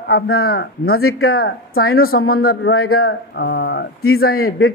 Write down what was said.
आफ्ना नजिकका चाहिनो सम्बन्ध रहेका ती चाहिँ।